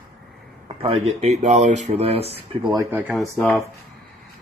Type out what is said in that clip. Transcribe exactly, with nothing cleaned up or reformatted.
I'll probably get eight dollars for this. People like that kind of stuff.